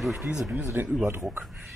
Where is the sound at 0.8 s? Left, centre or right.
Right.